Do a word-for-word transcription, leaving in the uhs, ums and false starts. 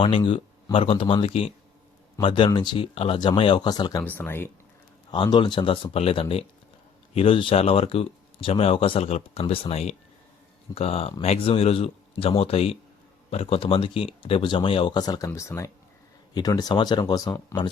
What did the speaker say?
Morning మరికొంతమందికి మధ్యాహ్నం నుంచి అలా జమ అయ్యే అవకాశాలు కనిపిస్తున్నాయి. ఆందోళన చెందాల్సిన పని లేదండి. ఈరోజు చాలా వరకు జమ అయ్యే అవకాశాలు కల్- కనిపిస్తున్నాయి. ఇంకా మ్యాక్సిమం ఈరోజు జమ అవుతాయి. మరి కొంతమందికి రేపు జమ అయ్యే అవకాశాలు కనిపిస్తున్నాయి. ఇటువంటి సమాచారం కోసం మన.